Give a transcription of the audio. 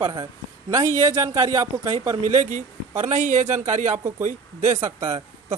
पर है। न ही ये जानकारी आपको कहीं पर मिलेगी और न ही ये जानकारी आपको कोई दे सकता है। तो।